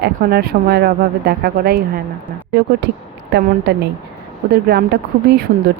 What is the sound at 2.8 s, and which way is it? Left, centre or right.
Speech, right.